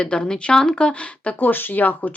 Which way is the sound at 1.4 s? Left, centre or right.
Left.